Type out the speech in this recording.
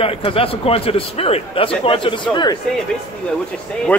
Because that's according to the spirit. That's according to the spirit. You're saying basically like what you're saying.